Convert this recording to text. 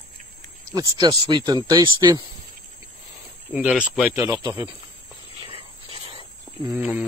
It's just sweet and tasty, and there is quite a lot of it.